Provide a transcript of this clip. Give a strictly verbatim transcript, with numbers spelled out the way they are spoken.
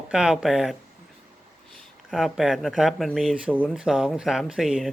เก้าแปด เก้าแปด นะครับ มันมี ศูนย์ สอง สาม สี่